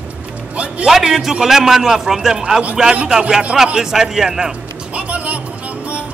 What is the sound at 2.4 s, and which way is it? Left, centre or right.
A man's voice, centre.